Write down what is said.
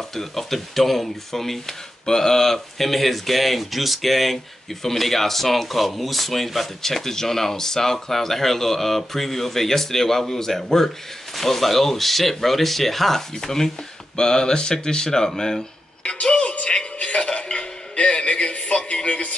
Off the dome, you feel me? But him and his gang, Juice Gang, you feel me? They got a song called Mood Swings. About to check this joint out on SoundCloud. I heard a little preview of it yesterday while we was at work. I was like, oh shit, bro, this shit hot, you feel me? But let's check this shit out, man. Yeah, nigga, fuck you niggas.